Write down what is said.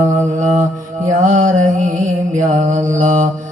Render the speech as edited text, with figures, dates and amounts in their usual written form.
അല്ലാഹ് യാ റഹീം യാ അല്ലാഹ്.